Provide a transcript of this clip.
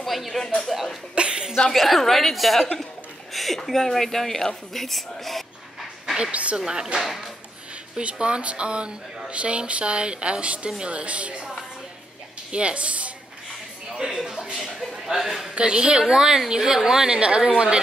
When you don't know the alphabet. You gotta write it down. You gotta write down your alphabets. Ipsilateral. Response on same side as stimulus. Yes. Because you hit one, and the other one didn't.